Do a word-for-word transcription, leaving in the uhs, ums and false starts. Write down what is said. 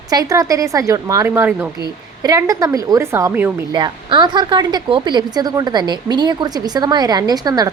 Chaitra Teresa John മാറി മാറി നോക്കി. രണ്ടും തമ്മിൽ ഒരു സാമ്യവുമില്ല. ആധാർ കാർഡിന്റെ കോപ്പി ലഭിച്ചതുകൊണ്ട് തന്നെ മിനിയെക്കുറിച്ച് വിശദമായ ഒരു അന്വേഷണം നടത്താൻ.